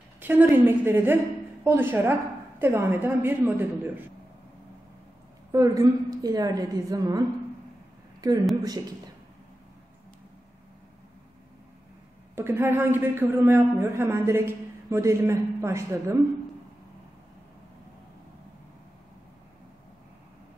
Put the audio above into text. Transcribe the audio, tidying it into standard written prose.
Kenar ilmekleri de oluşarak devam eden bir model oluyor. Örgüm ilerlediği zaman görünümü bu şekilde. Bakın herhangi bir kıvrılma yapmıyor. Hemen direkt modelime başladım.